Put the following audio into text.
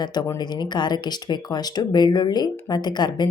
ತೊಗೊಂಡಿದ್ದೀನಿ, ಖಾರಕ್ಕೆ ಎಷ್ಟು ಬೇಕೋ ಅಷ್ಟು. ಬೆಳ್ಳುಳ್ಳಿ ಮತ್ತು ಕರ್ಬೇವಿನ.